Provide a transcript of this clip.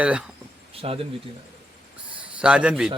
Shajan VT. Shajan V.